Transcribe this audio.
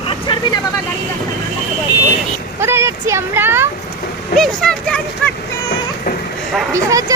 ছাড়বি না বাবা, গাড়ি। কোথায় যাচ্ছি আমরা? বিসর্জন করতে। বিসর্জন।